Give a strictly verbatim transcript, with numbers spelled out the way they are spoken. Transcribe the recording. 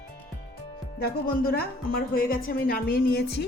দেখো বন্ধুরা, আমার হয়ে গেছে, আমি নামিয়ে নিয়েছি।